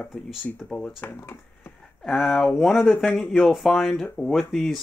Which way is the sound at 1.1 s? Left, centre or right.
Left.